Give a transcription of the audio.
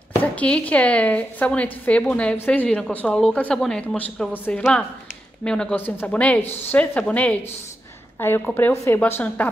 Isso aqui que é sabonete Phebo, né? Vocês viram que eu sou a louca de sabonete, eu mostrei pra vocês lá. Meu negocinho de sabonete, cheio de sabonetes. Aí eu comprei o Phebo achando que tava